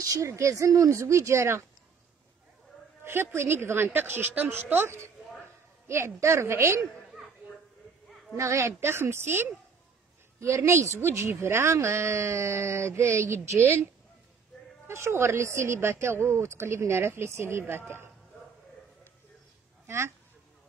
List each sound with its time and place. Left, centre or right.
0.0 s speech: right
3.0 s a woman's voice: right
8.4 s a woman's voice: right
14.9 s a woman's voice: right